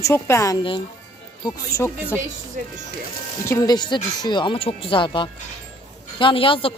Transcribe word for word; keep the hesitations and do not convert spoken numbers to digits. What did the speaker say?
Çok beğendim. Dokusu çok güzel. iki bin beş yüze düşüyor. iki bin beş yüze düşüyor ama çok güzel bak. Yani yazda.